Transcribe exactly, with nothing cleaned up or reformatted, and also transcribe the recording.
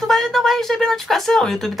Tu vai, não vai receber notificação. O YouTube